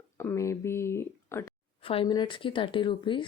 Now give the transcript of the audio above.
Maybe 5 మినిట్స్కి 30 rupees.